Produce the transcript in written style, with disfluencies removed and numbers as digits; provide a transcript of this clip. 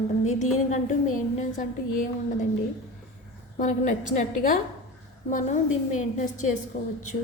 ఉంటుంది. దీనికంటూ మెయింటెనెన్స్ అంటూ ఏమి ఉండదండి. మనకు నచ్చినట్టుగా మనం దీన్ని మెయింటెనెన్స్ చేసుకోవచ్చు.